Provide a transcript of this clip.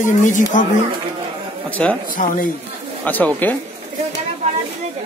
Music হবে। আচ্ছা। Sound এই। আচ্ছা, ওকে।